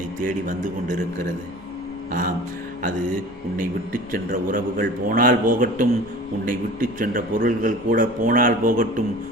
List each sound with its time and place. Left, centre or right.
0.3 s a man's voice: right
4.3 s a man's voice: right